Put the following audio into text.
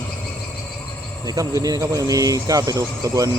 ในค่ำคืนนี้นะครับก็ยังมี 986 ขบวน